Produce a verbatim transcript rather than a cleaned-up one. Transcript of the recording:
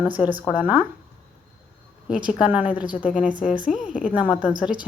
ಸೇರಿಸ್ಕೊಳ್ಳೋಣ. ಈ ಚಿಕನನ್ನು ಇದ್ರ ಜೊತೆಗೇ ಸೇರಿಸಿ ಇದನ್ನ ಮತ್ತೊಂದು ಸರಿ.